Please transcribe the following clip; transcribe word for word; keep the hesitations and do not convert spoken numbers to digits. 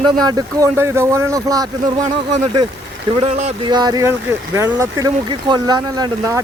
നടുക്ക് കൊണ്ട് ഇതുപോലെയുള്ള ഫ്ലാറ്റ് നിർമ്മാണമൊക്കെ വന്നിട്ട് ഇവിടെയുള്ള അധികാരികൾക്ക് വെള്ളത്തിൽ മുക്കി കൊല്ലാനല്ലാണ്ട്.